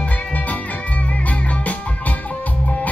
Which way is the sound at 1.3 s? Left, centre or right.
Left.